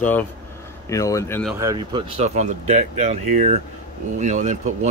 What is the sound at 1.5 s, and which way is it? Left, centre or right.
Speech, centre.